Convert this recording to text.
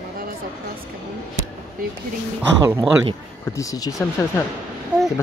That is a plastic. Are you kidding me? Oh, Molly. Ko ti si če sem.